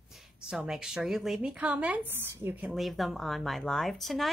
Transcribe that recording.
So make sure you leave me comments. You can leave them on my live tonight.